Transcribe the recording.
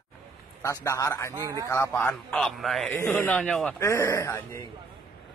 Tas dahar anjing di kalapaan malam naik. Nanya wah. Eh, anjing.